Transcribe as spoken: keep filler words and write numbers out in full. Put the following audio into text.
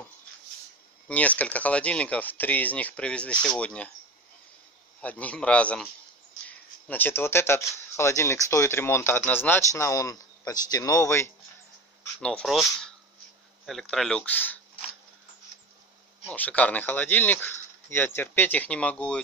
Несколько холодильников, три из них привезли сегодня. Одним разом. Значит, вот этот холодильник стоит ремонта однозначно, он почти новый. No Frost, Electrolux. Ну, шикарный холодильник. Я терпеть их не могу.